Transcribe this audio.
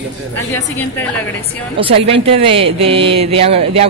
Al día siguiente de la agresión. O sea, el 20 de